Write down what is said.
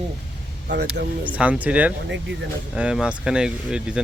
সানসিডের অনেক ডিজাইন আছে। মাঝখানে এই ডিজাইন।